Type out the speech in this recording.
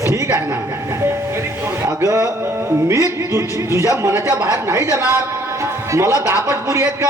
ठीक आहे ना. अगं, मी तुझ्या मनाच्या बाहेर नाही जाणार. मला 10-5 पुरी आहेत का?